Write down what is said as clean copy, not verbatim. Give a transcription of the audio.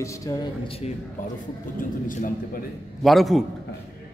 নিচে 12 ফুট পর্যন্ত নিচে নামতে পারে। 12 ফুট? হ্যাঁ।